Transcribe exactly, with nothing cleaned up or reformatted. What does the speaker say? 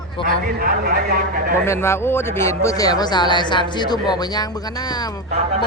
พวกเขา บ่แม่นว่าโอ้จะไปเห็นผู้แสผู้สาวหลายสามสี่ทุ่มออกไปย่างเบิ่งกันหน้า